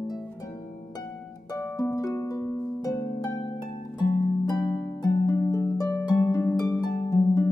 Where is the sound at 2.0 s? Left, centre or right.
Left.